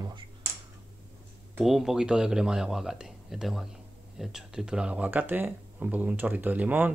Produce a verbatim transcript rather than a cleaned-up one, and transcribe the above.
Un poquito de crema de aguacate que tengo aquí. He hecho triturado el aguacate, un poco, un chorrito de limón.